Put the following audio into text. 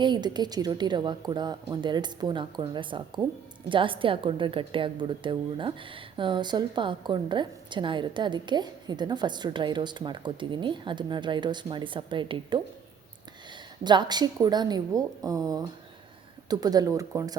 ಇದಕ್ಕೆ ಚಿರೋಟಿ ರವೆ ಕೂಡ ಒಂದೆರಡು ಸ್ಪೂನ್ ಹಾಕ್ಕೊಂಡ್ರೆ ಸಾಕು. ಜಾಸ್ತಿ ಹಾಕ್ಕೊಂಡ್ರೆ ಗಟ್ಟಿ ಆಗಿಬಿಡುತ್ತೆ ಹೂರಣ, ಸ್ವಲ್ಪ ಹಾಕ್ಕೊಂಡ್ರೆ ಚೆನ್ನಾಗಿರುತ್ತೆ. ಅದಕ್ಕೆ ಇದನ್ನು first dry roast ಮಾಡ್ಕೋತಿದ್ದೀನಿ. ಅದನ್ನು ಡ್ರೈ ರೋಸ್ಟ್ ಮಾಡಿ ಸಪ್ರೇಟ್ ಇಟ್ಟು, ದ್ರಾಕ್ಷಿ ಕೂಡ ನೀವು ತುಪ್ಪದಲ್ಲಿ ಹುರ್ಕೊಂಡು.